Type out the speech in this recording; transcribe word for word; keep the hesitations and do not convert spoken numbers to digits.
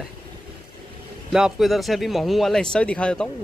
मैं आपको इधर से अभी महू वाला हिस्सा भी दिखा देता हूँ।